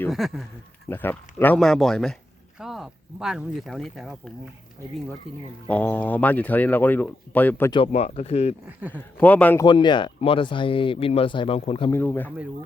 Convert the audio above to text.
อยู่ นะครับแล้วมาบ่อยไหม ก็บ้านผมอยู่แถวนี้แต่ว่าผมไปวิ่งรถที่นู่น อ๋อบ้านอยู่แถวนี้เราก็ไม่รู้ไปประจบเหมาะก็คือ เพราะว่าบางคนเนี่ยมอเตอร์ไซค์วินมอเตอร์ไซค์บางคนเขาไม่รู้ไหม เขาไม่รู้